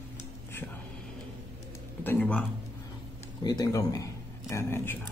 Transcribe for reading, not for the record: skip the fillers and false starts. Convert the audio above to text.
Siya. Kita nyo ba? Waiting kami. Ayan, ayan siya.